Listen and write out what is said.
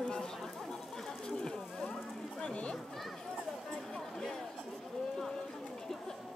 何？